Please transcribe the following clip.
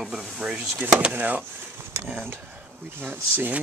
A little bit of abrasions getting in and out, and we do not see any.